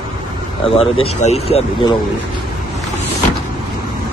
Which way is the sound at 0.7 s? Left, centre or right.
Left.